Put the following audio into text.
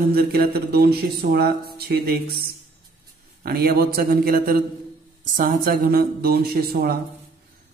घन जर केला तर 216 छेद एक्स आणि या बाजूचा घन केला तर 6चा घन 216.